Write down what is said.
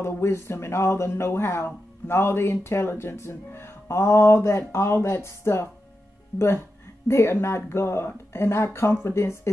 The wisdom and all the know-how and all the intelligence and all that stuff, but they are not God. And our confidence